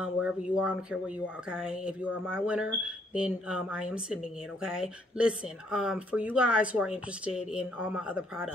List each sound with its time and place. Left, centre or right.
0.0 s speech: centre